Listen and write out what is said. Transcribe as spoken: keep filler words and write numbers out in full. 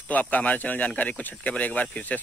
तो आपका हमारे चैनल जानकारी कुछ हटके पर एक बार फिर से।